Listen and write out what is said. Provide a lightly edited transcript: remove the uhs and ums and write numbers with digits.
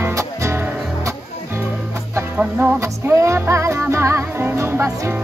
Hasta cuando nos quepa la mar en un vasito.